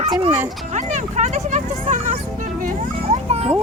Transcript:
Değil mi? Annem kardeşin açacak nasıl dur bir.